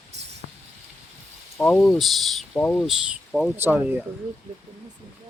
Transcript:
पाऊस पाऊस पाऊस चालू आहे.